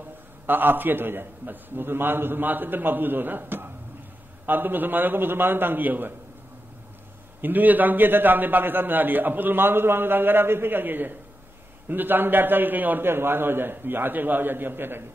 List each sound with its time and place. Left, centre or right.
0.5 s a man's voice: right
7.4 s a man's voice: right